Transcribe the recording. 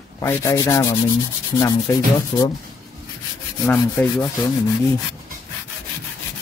Quay tay ra và mình nằm cây giũa xuống, nằm cây giũa xuống thì mình đi.